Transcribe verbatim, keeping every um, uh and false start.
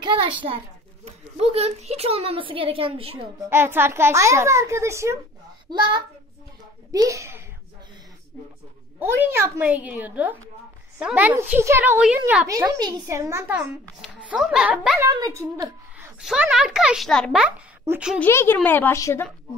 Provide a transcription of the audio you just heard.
Arkadaşlar, bugün hiç olmaması gereken bir şey oldu. Evet arkadaşlar. Ayaz arkadaşımla bir oyun yapmaya giriyordu. Tamam mı? Ben iki kere oyun yaptım. Benim bilgisayarımdan, tamam. Sonra ben, ben anlatayım dur. Sonra arkadaşlar ben üçüncüye girmeye başladım.